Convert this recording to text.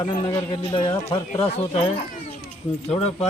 आनंदनगर गल्लीला या फार त्रास होत आहे. थोडंफार.